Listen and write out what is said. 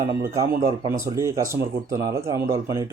நம்மளுக்கு compound wall பண்ண சொல்லி கஸ்டமர் கொடுத்தனால காம்பவுண்ட் வால் பண்ணிட்டு.